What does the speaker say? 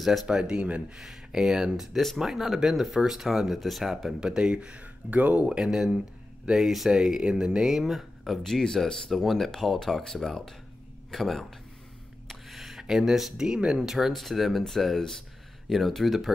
Possessed by a demon. And this might not have been the first time that this happened, but they go and then they say, in the name of Jesus, the one that Paul talks about, come out. And this demon turns to them and says, through the